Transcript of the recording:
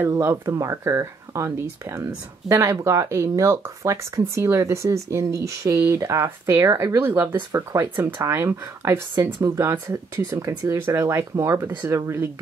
I love the marker on these pens. Then I've got a Milk Flex Concealer. This is in the shade Fair. I really love this for quite some time. I've since moved on to some concealers that I like more, but this is a really